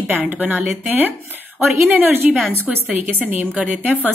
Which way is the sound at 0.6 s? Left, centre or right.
Centre.